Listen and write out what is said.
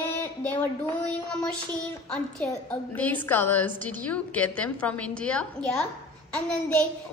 They were doing a machine until a These colors, did you get them from India? Yeah, and then they.